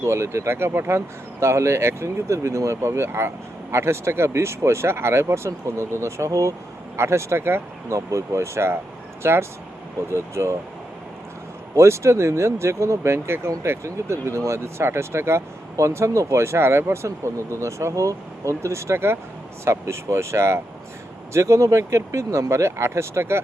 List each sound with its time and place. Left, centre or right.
0.0 s speech: right
7.9 s speech: right
11.7 s speech: right